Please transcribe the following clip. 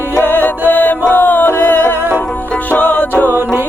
দে মোরে সজনী।